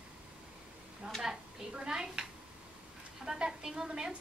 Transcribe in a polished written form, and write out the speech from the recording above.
You want that paper knife? How about that thing on the mantel?